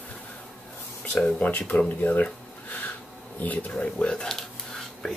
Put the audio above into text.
So once you put them together, you get the right width.